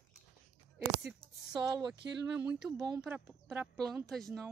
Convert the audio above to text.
Esse solo aqui ele não é muito bom para plantas, não.